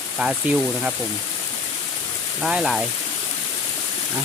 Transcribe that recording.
ปลาซิวนะครับผม หลายหลาย